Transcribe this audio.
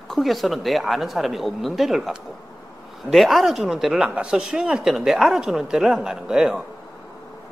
거기에서는 내 아는 사람이 없는 데를 갔고, 내 알아주는 데를 안 가서 수행할 때는 내 알아주는 데를 안 가는 거예요.